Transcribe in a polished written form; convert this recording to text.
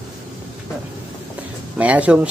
Mẹ Xuân.